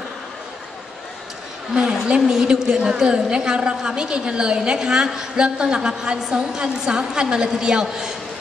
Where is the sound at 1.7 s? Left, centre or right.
Centre.